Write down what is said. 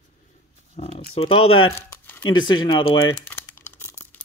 So with all that indecision out of the way,